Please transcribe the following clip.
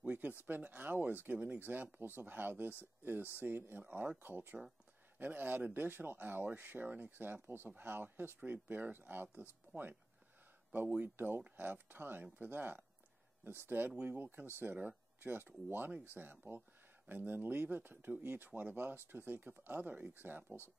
We could spend hours giving examples of how this is seen in our culture and add additional hours sharing examples of how history bears out this point, but we don't have time for that. Instead, we will consider just one example and then leave it to each one of us to think of other examples.